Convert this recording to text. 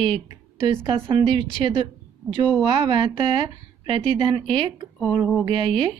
एक। तो इसका संधि विच्छेद जो हुआ वह तो है प्रतिधन एक और हो गया ये।